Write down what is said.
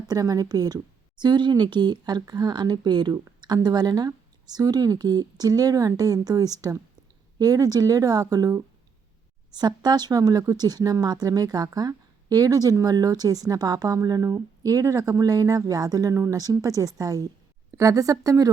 పత్రమని పేరు. సూర్యునికి అర్ఘ అని పేరు. అందువలన సూర్యునికి జిల్లేడు అంటే ఎంతో ఇష్టం. 7 జిల్లేడు ఆకులు సప్తాశ్వములకు చిహ్నం మాత్రమే కాక 7 జన్మల్లో చేసిన పాపములను, 7 రకములైన వ్యాధులను నశింపచేస్తాయి. రథసప్తమి.